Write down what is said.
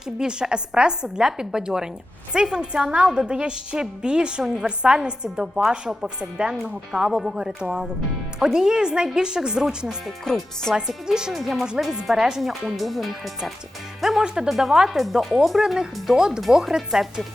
Більше еспресо для підбадьорення. Цей функціонал додає ще більше універсальності до вашого повсякденного кавового ритуалу. Однією з найбільших зручностей Krups Classic Edition є можливість збереження улюблених рецептів. Ви можете додавати до обраних до двох рецептів.